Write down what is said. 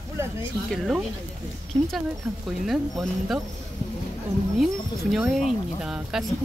손길로 김장을 담고 있는 원덕 읍민 부녀회입니다. 가스.